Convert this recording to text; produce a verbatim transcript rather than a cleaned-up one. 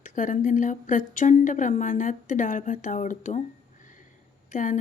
कारण त्यांना प्रचंड प्रमाणात डाळ भात आवडतो. त्यानंतर.